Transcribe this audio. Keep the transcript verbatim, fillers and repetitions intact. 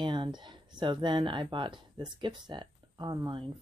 And so then I bought this gift set online.